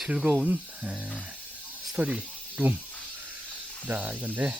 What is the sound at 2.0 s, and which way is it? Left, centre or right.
Speech, right.